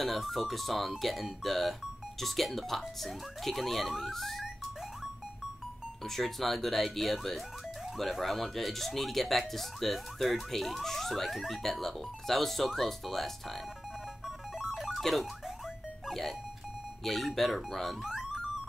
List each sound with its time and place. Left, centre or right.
0.0 s speech: centre
4.1 s music: centre
6.0 s speech: centre
14.2 s music: centre
14.9 s telephone bell ringing: centre
16.1 s a sound: centre
17.0 s speech: centre
18.0 s music: centre